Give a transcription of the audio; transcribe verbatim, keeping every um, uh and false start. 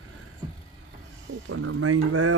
Open our main valve.